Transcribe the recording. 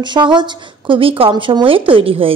সহজ, খুবই কম সময়ে তৈরি হয়ে।